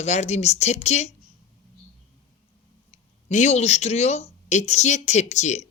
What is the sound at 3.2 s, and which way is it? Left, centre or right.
Speech, left.